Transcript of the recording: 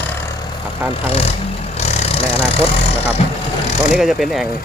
อาคารพัง ในอนาคตนะครับ ตรงนี้ก็จะเป็นแอ่ง